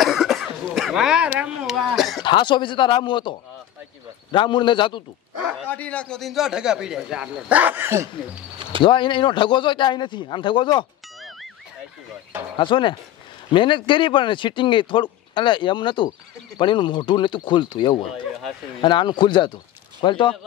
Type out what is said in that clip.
વાહ રામુ વાહ. ઠાસો વિજેતા રામુ હતો. રામુ ને જાતું તું. કાઢી નાખ્યો તીન જો ઢગા પીડ્યા. જો એનો ઢગો જો ક્યાંય નથી. આમ ઢગો જો. હાસો ને મહેનત કરી પણ સીટિંગ થોડું એટલે એમ નતું, પણ એનું મોઢું નતું ખુલતું એવું હતું. અને આનું ખુલ જતું. ખોલ તો.